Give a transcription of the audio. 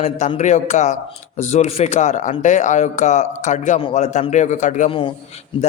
తండ్రి యొక్క జుల్ఫికార్ అంటే ఆ యొక్క ఖడ్గము, వాళ్ళ తండ్రి యొక్క ఖడ్గము.